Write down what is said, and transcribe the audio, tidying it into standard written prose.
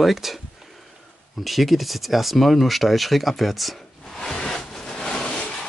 Und hier geht es jetzt erstmal nur steil schräg abwärts.